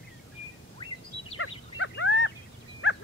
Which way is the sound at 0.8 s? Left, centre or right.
Centre.